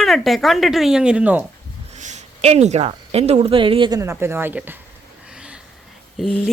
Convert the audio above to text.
കാണട്ടെ, കണ്ടിട്ട് നീ അങ്ങിരുന്നോ? എണീക്കടാ. എന്ത് ഉടുപ്പിൽ എഴുതിയേക്കുന്നത് അപ്പം എന്ന് വായിക്കട്ടെ.